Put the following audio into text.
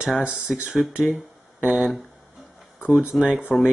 Task 650 and Kuznetsk for